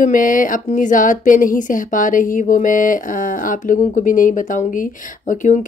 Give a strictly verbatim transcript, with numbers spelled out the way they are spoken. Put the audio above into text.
मैं अपनी ज़ात पे नहीं सह पा रही वो मैं आप लोगों को भी नहीं बताऊंगी, और क्योंकि।